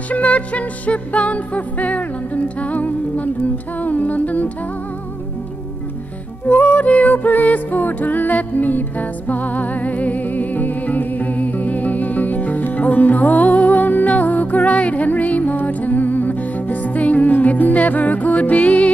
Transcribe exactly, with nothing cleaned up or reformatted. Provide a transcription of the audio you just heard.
Merchant ship bound for fair London town, London town, London town. Would you please for to let me pass by? Oh no, oh no, cried Henry Martin, this thing it never could be.